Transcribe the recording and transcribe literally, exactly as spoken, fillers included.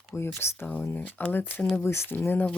Обставини. Але це не, вис... не на.